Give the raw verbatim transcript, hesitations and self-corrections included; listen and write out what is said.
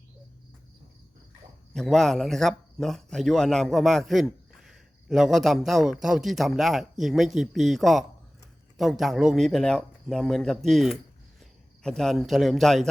อย่างว่าแล้วนะครับเนาะอายุอานามก็มากขึ้น เราก็ทำเท่าเท่าที่ทำได้ อีกไม่กี่ปีก็ ต้องจากโลกนี้ไปแล้วนะเหมือนกับที่ อาจารย์เฉลิมชัย